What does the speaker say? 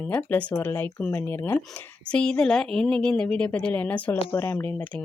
Plus ஒரு லைக்கும் பண்ணிடுங்க. ஸோ இதில் இன்றைக்கி இந்த வீடியோ பதிவில் என்ன சொல்ல போகிறேன் அப்படின்னு பார்த்தீங்கன்னா,